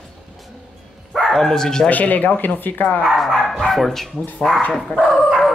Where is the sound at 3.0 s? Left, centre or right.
Centre.